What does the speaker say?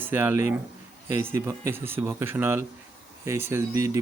Alim, SSC vocational, HSB.